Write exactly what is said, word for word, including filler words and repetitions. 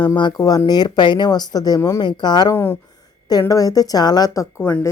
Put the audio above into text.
మాకు one year పైనే వస్తుందేమో. మేము కారం తినడం అయితే చాలా తక్కువ అండి.